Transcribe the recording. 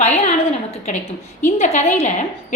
பயனானது நமக்கு கிடைக்கும். இந்த கதையில.